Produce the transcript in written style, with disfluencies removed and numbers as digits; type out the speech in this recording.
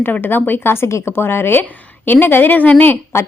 விட்டு தான் போய் காசு கேட்க போறாரு. என்ன கதிரேசனே,